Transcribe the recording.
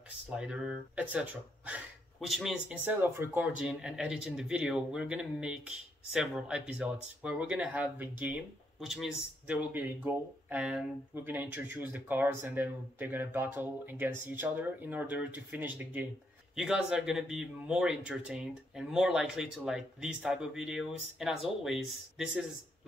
slider, etc. Which means instead of recording and editing the video, we're gonna make several episodes where we're gonna have a game, which means there will be a goal and we're gonna introduce the cars and then they're gonna battle against each other in order to finish the game. You guys are gonna be more entertained and more likely to like these type of videos. And as always, this is